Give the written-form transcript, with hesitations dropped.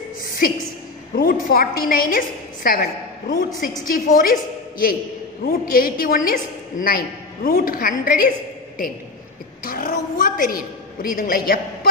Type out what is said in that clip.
6, root 49 is 7, root 64 is 8, root 81 is 9, root 100 is 10. தரவா தெரியும், புரியுதுங்களா? எப்போ?